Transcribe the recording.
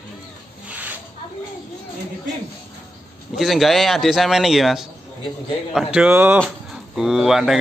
Iki sing gawe adik sampean iki, Mas. Nggih, sing gawe. Aduh, ganteng.